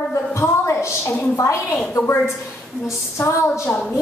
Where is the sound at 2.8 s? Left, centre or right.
Left.